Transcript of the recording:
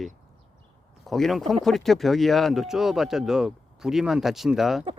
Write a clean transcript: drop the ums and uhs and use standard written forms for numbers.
거기는 콘크리트 벽이야. 너 쪼아봤자 너 부리만 다친다.